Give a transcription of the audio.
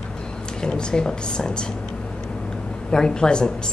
Okay, let me tell you about the scent. Very pleasant.